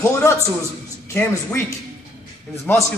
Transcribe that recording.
Pull it up so his cam is weak and his muscular.